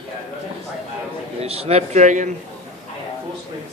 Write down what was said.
The Snapdragon.